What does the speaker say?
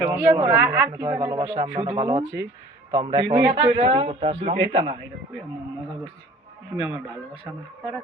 ইয়ে করো, আর কি ভালোবাসা, আমরা ভালো আছি। তো আমরা এখন শুটিং করতে আসলাম। এটা না, এটা মজা করছি, তুমি আমার ভালোবাসা না।